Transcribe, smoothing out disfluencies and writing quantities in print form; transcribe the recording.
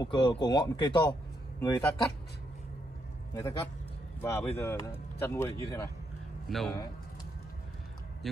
Một cổ ngọn cây to, người ta cắt và bây giờ chăn nuôi như thế này. Nâu. Đấy.